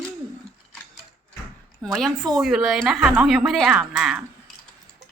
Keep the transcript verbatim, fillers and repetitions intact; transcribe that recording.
หัวยังฟูอยู่เลยนะคะ น้องยังไม่ได้อาบน้ำ